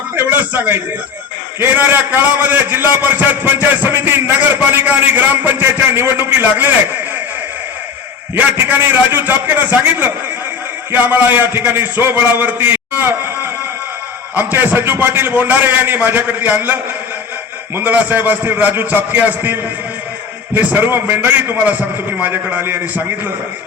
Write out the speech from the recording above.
एवढंच सांगायचं की येणाऱ्या काळामध्ये जिल्हा परिषद, पंचायत समिती, नगरपालिका आणि ग्रामपंचायतच्या निवडणुकी लागलेल्या आहेत. या ठिकाणी राजू चापकेनं सांगितलं की आम्हाला या ठिकाणी स्वबळावरती आमचे संजू पाटील बोंढारे यांनी माझ्याकडे आणलं. मुंदडा साहेब असतील, राजू चापके असतील, हे सर्व मंडळी तुम्हाला सांगतो की माझ्याकडे आली आणि सांगितलं.